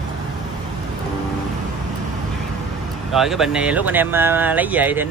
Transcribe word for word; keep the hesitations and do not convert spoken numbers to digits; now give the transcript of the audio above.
Rồi cái bình này lúc anh em lấy về thì anh